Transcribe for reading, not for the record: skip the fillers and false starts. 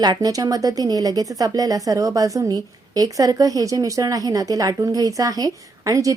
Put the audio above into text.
लाटण्याच्या मदतीने लगेचच आपल्याला सर्व बाजूंनी एकसारखं हे जे मिश्रण आहे ना ते लाटून घ्यायचं आहे आणि.